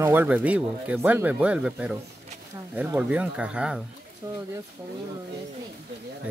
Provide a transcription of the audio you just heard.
No vuelve vivo, que vuelve, vuelve, pero él volvió encajado. Todo Dios con uno es.